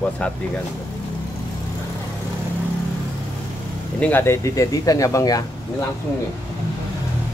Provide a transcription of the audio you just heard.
Puas hati kan. Ini nggak ada edit-editan ya Bang ya. Ini langsung nih.